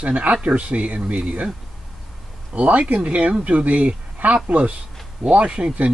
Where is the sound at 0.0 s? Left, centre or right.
Right.